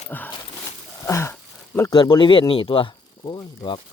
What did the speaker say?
มันเกิดบริเวณนี้ตัว โอ้ย ดอก